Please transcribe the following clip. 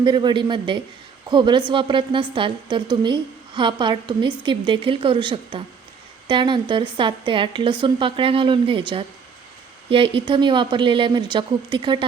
वडीमध्ये खोबरंच वापरत नसताल तर तुम्ही हा पार्ट स्किप देखील करू शकता. त्यानंतर 7 ते 8 लसूण पाकळ्या घालून घ्यायच्यात. या इथं मी वापरलेल्या मिरच्या खूप तिखट.